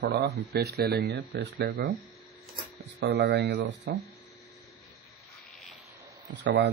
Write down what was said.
थोड़ा हम पेस्ट ले लेंगे, पेस्ट लेकर इस पर लगाएंगे दोस्तों। उसके बाद।